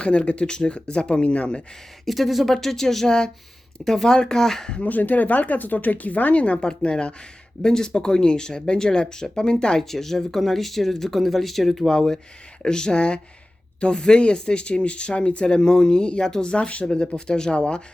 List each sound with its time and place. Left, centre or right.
0.0 s speech: left
2.0 s speech: centre
4.9 s speech: left; by 9.8 s centre
9.9 s speech: centre
11.9 s speech: centre